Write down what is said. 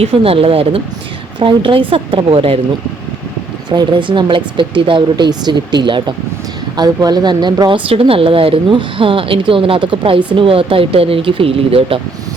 Beef നല്ലതായിരുന്നു. Fried rice അത്ര പോരായിരുന്നു. ഫ്രൈഡ് റൈസ് നമ്മൾ എക്സ്പെക്ട് ചെയ്ത ആ ഒരു ടേസ്റ്റ് കിട്ടിയില്ല കേട്ടോ. അതുപോലെ തന്നെ ബ്രോസ്റ്റഡ് നല്ലതായിരുന്നു. എനിക്ക് തോന്നുന്നു അതൊക്കെ പ്രൈസിന് വേർത്തായിട്ട് തന്നെ എനിക്ക് ഫീൽ ചെയ്തു കേട്ടോ.